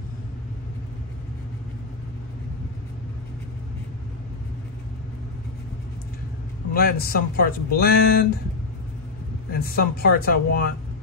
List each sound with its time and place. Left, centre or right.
6.7 s speech: left
9.5 s speech: left